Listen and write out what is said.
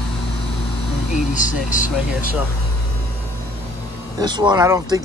And 86 right here. So this one, I don't think